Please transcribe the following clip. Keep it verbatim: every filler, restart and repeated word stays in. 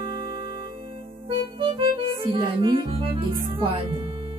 Si la nuit est froide.